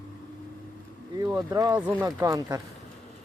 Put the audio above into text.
І одразу на кантер.